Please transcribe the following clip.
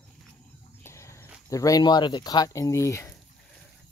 The rainwater that caught in the